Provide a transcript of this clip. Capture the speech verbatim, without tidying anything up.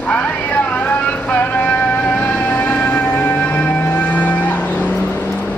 حي على الفلاح.